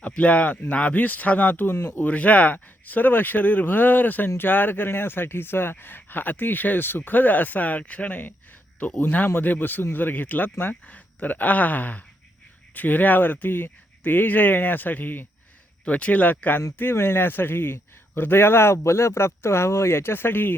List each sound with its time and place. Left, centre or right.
0.2 s speech: left
1.7 s a man's voice: left
2.0 s a man's voice: left
10.8 s speech: left
15.8 s speech: left
16.9 s a man's voice: left